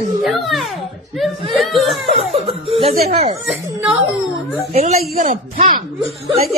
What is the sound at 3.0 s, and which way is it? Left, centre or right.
Speech, right.